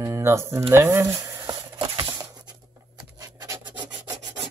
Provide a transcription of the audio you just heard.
Nothing there.